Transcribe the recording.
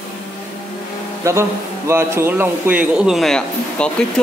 Dạ vâng, và chú long quy gỗ hương này ạ, có kích thước.